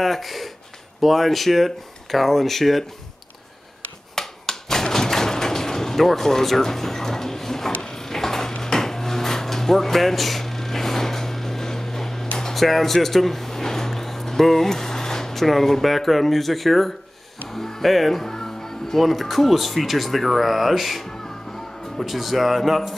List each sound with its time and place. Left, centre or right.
0.0 s speech: centre
4.1 s a sound: centre
7.8 s drawer open or close: centre
12.5 s a sound: centre
15.3 s speech: centre
17.5 s music: centre
18.9 s speech: centre